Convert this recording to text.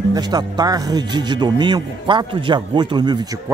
Nesta tarde de domingo, 4 de agosto de 2024.